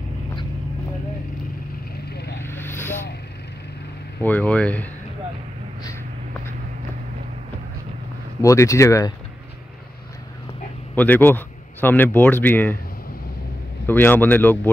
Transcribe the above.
ओए होए, बहुत ही अच्छी जगह है। वो देखो सामने बोट्स भी हैं, तो यहाँ बंदे लोग।